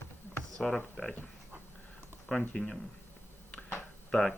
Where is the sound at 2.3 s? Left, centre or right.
Centre.